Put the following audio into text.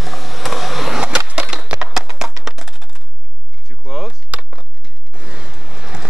Too close?